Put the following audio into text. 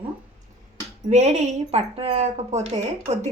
వేడి పట్టకపోతే కొద్దిగా.